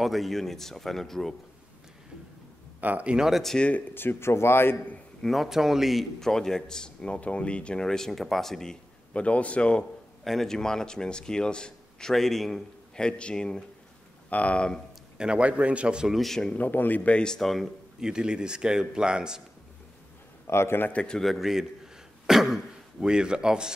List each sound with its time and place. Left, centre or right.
0.0 s speech: centre
2.8 s a man's voice: right
3.2 s speech: centre
3.9 s speech: left
5.2 s a man's voice: centre
9.1 s speech: left
10.2 s a man's voice: centre
15.1 s a man's voice: centre
16.1 s speech: centre
16.4 s speech: left; by 17.6 s centre
18.0 s a man's voice: centre
20.4 s a man's voice: left
20.9 s a man's voice: centre
21.2 s speech: centre